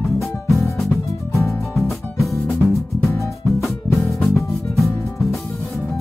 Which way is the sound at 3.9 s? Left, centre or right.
Left.